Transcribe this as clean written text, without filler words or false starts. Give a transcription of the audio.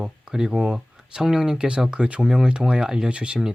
그리고 성령님께서 그 조명을 통하여 알려주십니다.